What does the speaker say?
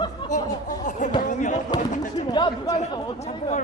야, 누가 했어? 어떻게?